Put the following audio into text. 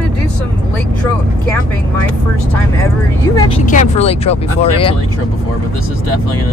Do some lake trout camping, my first time ever. You've actually camped for lake trout before, yeah? I've camped for lake trout before, but this is definitely going